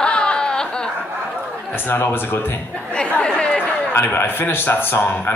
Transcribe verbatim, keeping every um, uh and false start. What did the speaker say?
That's not always a good thing. Anyway, I finished that song and